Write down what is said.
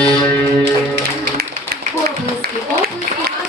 Оплески, оплески.